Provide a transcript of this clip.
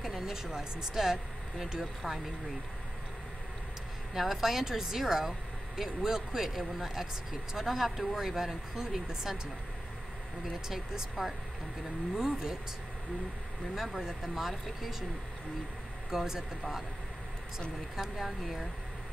Going to initialize. Instead, I'm going to do a priming read. Now, if I enter 0, it will quit. It will not execute. So I don't have to worry about including the sentinel. I'm going to take this part, I'm going to move it. Remember that the modification read goes at the bottom. So I'm going to come down here.